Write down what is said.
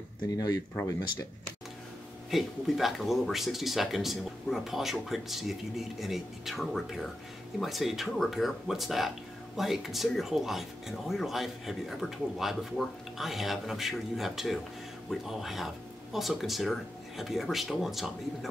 Then you know you've probably missed it. Hey, we'll be back in a little over 60 seconds, and we're going to pause real quick to see if you need any eternal repair. You might say, eternal repair? What's that? Well, hey, consider your whole life. And all your life, have you ever told a lie before? I have, and I'm sure you have too. We all have. Also consider, have you ever stolen something, even though